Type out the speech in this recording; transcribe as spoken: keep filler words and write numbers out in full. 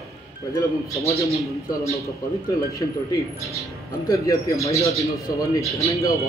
ప్రజల ముందు, సమాజం ముందు ఉంచాలన్న ఒక పవిత్ర లక్ష్యంతో అంతర్జాతీయ మహిళా దినోత్సవాన్ని ఘనంగా.